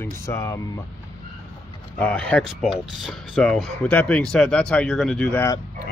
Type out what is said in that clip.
Some hex bolts. So with that being said, that's how you're going to do that.